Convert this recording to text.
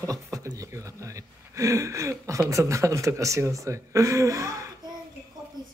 パに言わない。あんたなんとかしなさい。